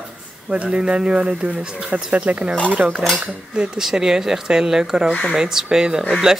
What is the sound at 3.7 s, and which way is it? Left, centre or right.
Speech, centre.